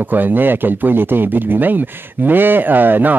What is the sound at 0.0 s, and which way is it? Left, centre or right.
Speech, right.